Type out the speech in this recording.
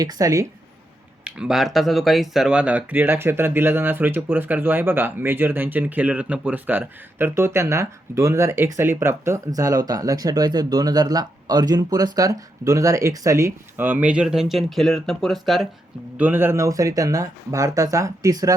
साली भारताचा जो काही सर्वात क्रीडा क्षेत्रात दिला जाणारा सर्वोच्च पुरस्कार जो आहे बघा, मेजर ध्यानचंद खेलरत्न पुरस्कार, तर तो त्यांना 2001 साली प्राप्त झाला होता. लक्षात ठेवायचं, 2000ला अर्जुन पुरस्कार, 2001 साली मेजर ध्यानचंद खेलरत्न पुरस्कार, 2009 साली त्यांना भारताचा तिसरा.